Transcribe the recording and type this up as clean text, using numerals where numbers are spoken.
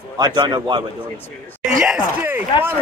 I don't know why we're doing this. Yes, Jake!